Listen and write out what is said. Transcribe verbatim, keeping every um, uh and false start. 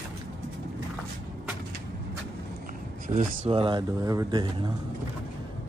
So this is what I do every day, you know.